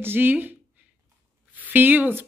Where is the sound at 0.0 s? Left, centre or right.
Right.